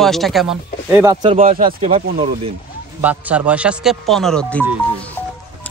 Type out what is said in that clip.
বয়সটা কেমন? এই বাচ্চার বয়স আজকে ভাই 15 দিন। বাচ্চার বয়স আজকে 15 দিন। জি জি।